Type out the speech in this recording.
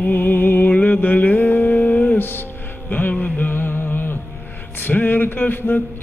Поле да лес, да вода, церковь над.